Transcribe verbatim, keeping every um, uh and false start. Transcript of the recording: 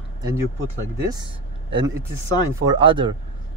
And you put like this, and it is sign for other.